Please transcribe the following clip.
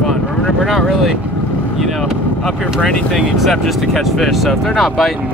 Fun. We're not really, you know, up here for anything except just to catch fish. So if they're not biting,